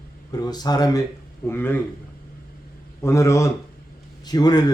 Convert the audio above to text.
그리고 사람의 운명이고요. 오늘은 기운에